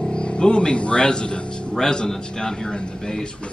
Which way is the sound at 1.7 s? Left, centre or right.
Left.